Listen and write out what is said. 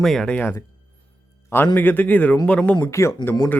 அடையாது. ஆன்மீகத்துக்கு இது ரொம்ப ரொம்ப முக்கியம் இந்த மூன்று.